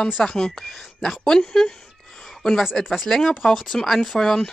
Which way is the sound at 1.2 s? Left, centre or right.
Centre.